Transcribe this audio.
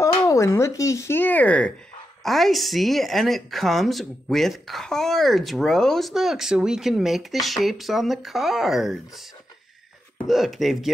Oh, and looky here. I see, and it comes with cards, Rose. Look, so we can make the shapes on the cards. Look, they've given